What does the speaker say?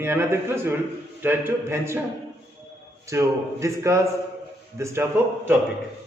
In another class, we will try to venture to discuss this type of topic.